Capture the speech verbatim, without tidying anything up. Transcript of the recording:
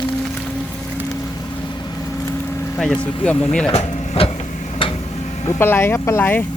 น่าจะสุดเอื้อมตรงนี้แหละ ดูปลาไหลครับปลาไหล